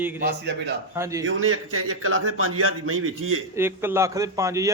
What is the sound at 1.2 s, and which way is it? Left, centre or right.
A man's voice, right.